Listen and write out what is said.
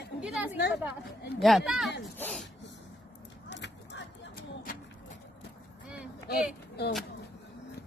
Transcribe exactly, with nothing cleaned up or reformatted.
Hindi na, sige ba? Yan. Mm, okay. Oh.